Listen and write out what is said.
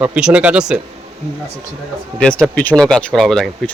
পিছনে কাজ আছে, ড্রেসটা পিছনেও কাজ করা হবে, দেখেন।